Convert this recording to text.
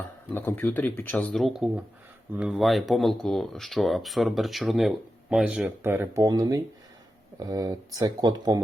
На комп'ютері під час друку вибиває помилку, що абсорбер чорнил майже переповнений. Це код помилки.